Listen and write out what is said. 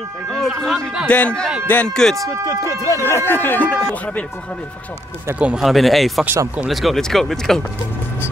Dan, kut. Kut, kut, kut, rennen, rennen. Kom, we gaan naar binnen, kom, we gaan naar binnen. Fuck Sam. Kom. Ja, kom, we gaan naar binnen. Hey, fuck Sam, kom, let's go, let's go, let's go.